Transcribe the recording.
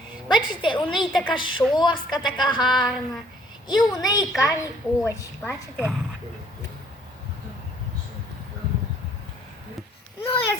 Бачите, у неї така шорстка така гарна. І у неї карі очі, бачите? Ну, я